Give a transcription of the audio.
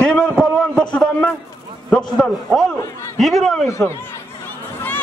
Temir polvon Do'qsidanmi? Do'qsidan. Ol 20 ming so'm.